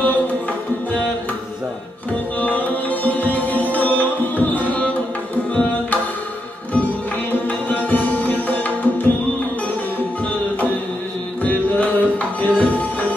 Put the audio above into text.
زار.